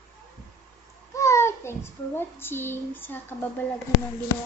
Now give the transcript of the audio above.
Bye! Thanks for watching sa kababalaghan ng ginawa.